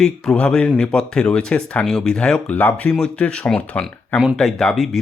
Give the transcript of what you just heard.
প্রভাবের নেপথ্যে রয়েছে স্থানীয় বিধায়ক লাভলি মৈত্রের সমর্থন, এমনটাই দাবি।